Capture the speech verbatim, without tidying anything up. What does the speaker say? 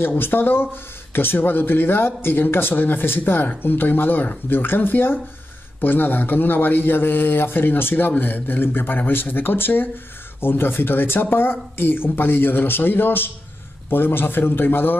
Haya gustado, que os sirva de utilidad y que en caso de necesitar un toimador de urgencia, pues nada, con una varilla de acero inoxidable de limpia parabrisas de coche o un trocito de chapa y un palillo de los oídos, podemos hacer un toimador.